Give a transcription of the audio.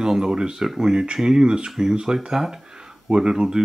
I'll note is that when you're changing the screens like that, what it'll do